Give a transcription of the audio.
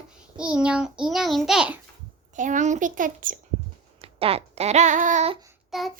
이 인형인데 대왕 피카츄. 따따라. 따.